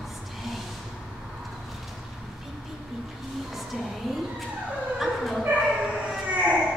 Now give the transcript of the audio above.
Stay. Beep, beep, beep, beep. Stay. Up.